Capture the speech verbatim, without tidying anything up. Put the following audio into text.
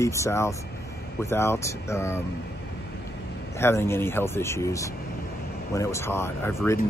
Deep South without um, having any health issues when it was hot. I've ridden